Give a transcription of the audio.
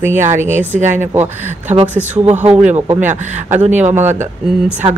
ꯌꯥꯔꯤꯉꯩꯁꯤꯒꯥꯏꯅꯀꯣ ꯊꯕꯛꯁꯦ ꯁꯨꯕ ꯍꯧꯔꯦꯕꯀꯣ ꯃꯌꯥꯝ꯫ ꯑꯗꯨꯅꯦꯕ।